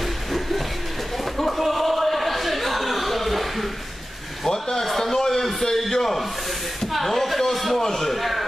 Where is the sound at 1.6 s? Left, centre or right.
Centre.